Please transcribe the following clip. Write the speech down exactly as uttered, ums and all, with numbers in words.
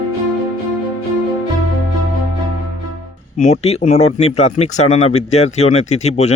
મોટી ઉનડોઠની પ્રાથમિક શાળાના વિદ્યાર્થીઓને તિથિ ભોજન.